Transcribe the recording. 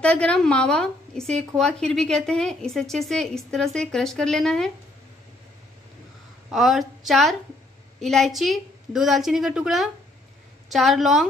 70 ग्राम मावा, इसे खोआ खीर भी कहते हैं, इसे अच्छे से इस तरह से क्रश कर लेना है। और 4 इलायची, 2 दालचीनी का टुकड़ा, 4 लौंग।